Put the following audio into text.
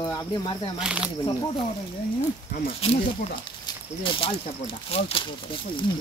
அப்படியே மரத்தை மாற்றி மாற்றி பண்ணிக்கலாம். சப்போட்டா. ஆமாம். என்ன சப்போட்டா? இது பால் சப்போட்டா. பால் சப்போட்டா.